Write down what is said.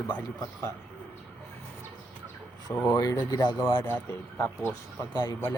Mahal yung patuka. So, yun ang ginagawa natin. Tapos, pagka yung